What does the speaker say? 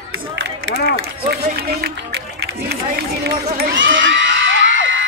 Go Cycling, Team Sai Srinivasa High School.